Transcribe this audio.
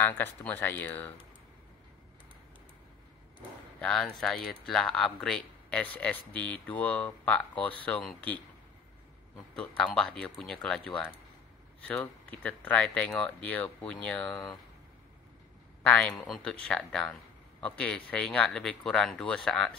Customer saya. Dan saya telah upgrade SSD 240 GB untuk tambah dia punya kelajuan. So kita try tengok dia punya time untuk shutdown. Okey, saya ingat lebih kurang 2 saat.